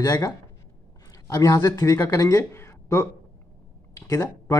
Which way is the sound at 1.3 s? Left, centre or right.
Left.